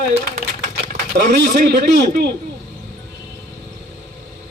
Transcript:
Ravneet Singh Bittu.